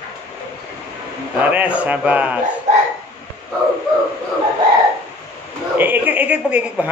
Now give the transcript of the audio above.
અરે શાબાશ. એક એક એક એક પગ, એક એક.